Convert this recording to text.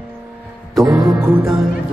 多麼孤單。